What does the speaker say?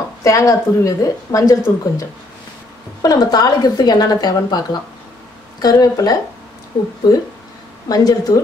தேங்காய் துருவியது, மஞ்சள் தூள் கொஞ்சம். இப்போ நம்ம தாளிக்கிறதுக்கு என்னென்ன தேவைன்னு பார்க்கலாம். கருவேப்பிலை, உப்பு, மஞ்சள் தூள்.